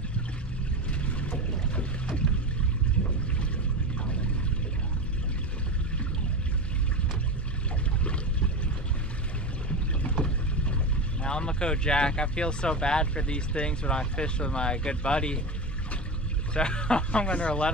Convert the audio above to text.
Almaco Jack, I feel so bad for these things when I fish with my good buddy. So I'm gonna let